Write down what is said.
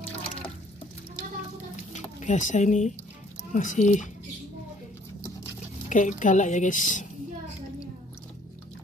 Biasa ini masih kayak galak ya guys.